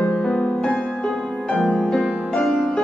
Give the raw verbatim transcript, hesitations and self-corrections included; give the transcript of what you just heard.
(no speech)